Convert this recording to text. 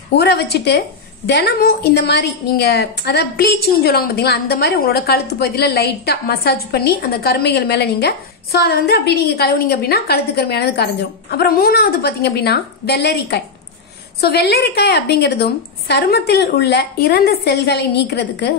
ஊற வச்சுட்டு தினமும் இந்த மாதிரி நீங்க அதாவது ப்ளீச்சிங் சொல்லுவாங்க பாத்தீங்களா, அந்த மாதிரி உங்களோட கழுத்து பகுதியில லைட்டா மசாஜ் பண்ணி அந்த கருமைகள் மேல நீங்க சோ அதை வந்து அப்படி நீங்க கழுவுனீங்க அப்படின்னா கழுத்து கருமையானது கரைஞ்சிரும். அப்புறம் மூணாவது பாத்தீங்க அப்படின்னா வெள்ளரிக்காய். சோ வெள்ளரிக்காய் அப்படிங்கிறதும் சருமத்தில் உள்ள இறந்த செல்களை நீக்கிறதுக்கு